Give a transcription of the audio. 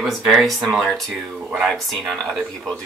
It was very similar to what I've seen on other people do.